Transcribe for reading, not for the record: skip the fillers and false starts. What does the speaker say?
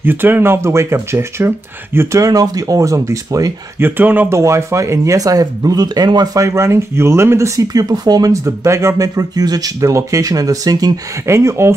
You turn off the wake up gesture, you turn off the always on display, you turn off the Wi-Fi, and yes, I have Bluetooth and Wi-Fi running. You limit the CPU performance, the background network usage, the location and the syncing, and you also